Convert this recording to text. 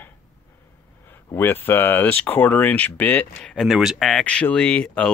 with this 1/4 inch bit, and there was actually a